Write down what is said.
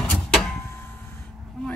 Oh my